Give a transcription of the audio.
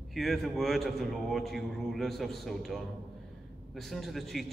Hear the word of the Lord, you rulers of Sodom. Listen to the teaching.